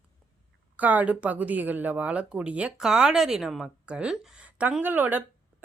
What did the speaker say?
காடு பகுதிகளில் வாழக்கூடிய காடரின மக்கள் தங்களோட